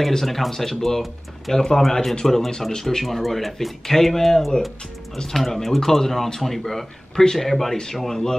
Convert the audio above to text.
It's in the comment section below. Y'all can follow me on IG and Twitter. Links on the description. You want to roll it at 50K, man. Look, let's turn up, man. We closing it on 20, bro. Appreciate everybody showing love.